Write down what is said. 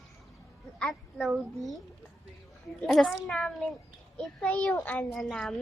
At Lodi. Ito namin, ito yung ano namin.